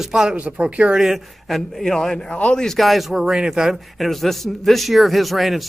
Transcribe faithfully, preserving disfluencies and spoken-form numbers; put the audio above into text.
Pilate was the procurator, and you know, and all these guys were reigning at that time. And it was this this year of his reign, and